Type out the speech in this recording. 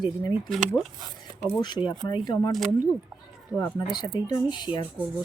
যেদিন আমি তুলব অবশ্যই আপনারাই তো আমার বন্ধু, তো আপনাদের সাথেই তো আমি শেয়ার করব।